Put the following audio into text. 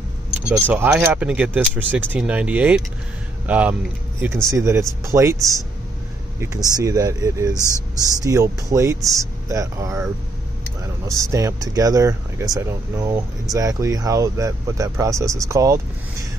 But so I happen to get this for $16.98. You can see that it's plates. You can see that it is steel plates that are, I don't know, stamped together. I guess I don't know exactly what that process is called.